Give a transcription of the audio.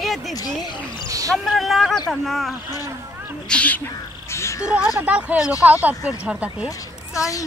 ए दीदी, हमरा लागत ना। तू रहर का दाल खैलो का, तोर पेट झरता ते? सही।